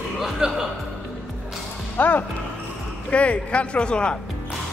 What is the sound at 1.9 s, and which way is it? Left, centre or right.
Speech, left.